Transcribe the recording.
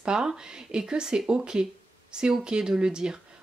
Pas et que c'est ok de le dire.